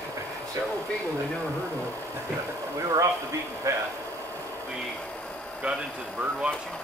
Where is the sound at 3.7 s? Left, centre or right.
Right.